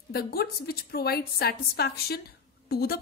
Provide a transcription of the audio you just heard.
The goods which provide satisfaction to the